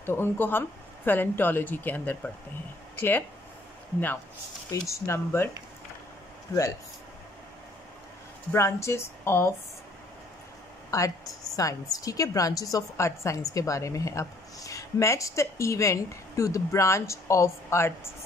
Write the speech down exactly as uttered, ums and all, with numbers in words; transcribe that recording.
तो उनको हम पेलेंटोलॉजी के अंदर पढ़ते हैं। Clear? Now page number twelve, branches of earth science. ठीक है, branches of earth science के बारे में है। अब match the event to the branch of earth।